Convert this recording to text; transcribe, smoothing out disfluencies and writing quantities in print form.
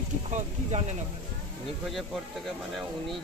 কি জানেন আপনারা? নিখোঁজের পর থেকে মানে উনি।